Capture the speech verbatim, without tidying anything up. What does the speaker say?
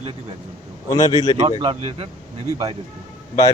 Relative একজন কেউ। ওনার relative? Not blood related, maybe বাইরের কেউ। বাইরে।